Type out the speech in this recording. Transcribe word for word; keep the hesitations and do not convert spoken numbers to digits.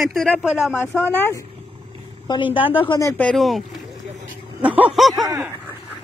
Aventura por el Amazonas, colindando con el Perú. No.